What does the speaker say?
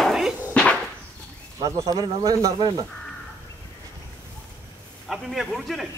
বাস বাস, আর মারেন না, মারেন না, মারেন না। আপনি মেয়ে গরু চেনেন?